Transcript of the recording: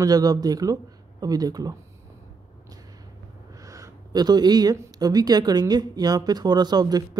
जगह आप देख लो, अभी देख लो, ये तो यही है। अभी क्या करेंगे, यहाँ पे थोड़ा सा ऑब्जेक्ट।